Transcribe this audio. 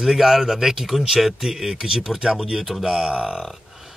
Slegare da vecchi concetti che ci portiamo dietro da